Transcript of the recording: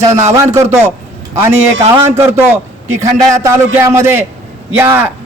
आवाहन करतो आणि एक आवाहन करतो की खंडाळा तालुक्यामध्ये या.